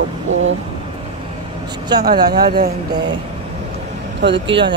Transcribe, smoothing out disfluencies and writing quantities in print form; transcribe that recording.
먹고 직장을 다녀야 되는데 더 늦기 전에.